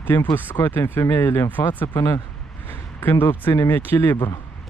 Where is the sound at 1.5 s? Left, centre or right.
Left.